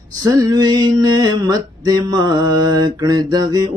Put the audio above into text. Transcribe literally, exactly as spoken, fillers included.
څه لوی نعمت دی ما کړی دغې.